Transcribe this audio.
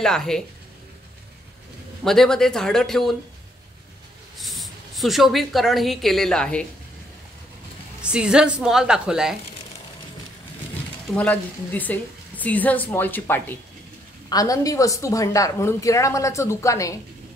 आहे. मध्ये मध्ये झाडं ठेवून सुशोभीकरणही केलेलं आहे. सीझन्स मॉल दाखवलाय, तुम्हाला दिसेल सीझन्स मॉलची पाटी. आनंदी वस्तू भांडार म्हणून किराणा मालाचं दुकान आहे.